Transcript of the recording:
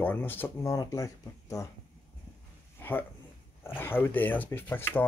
Ornament sitting on it, like, but how would the ends be fixed on?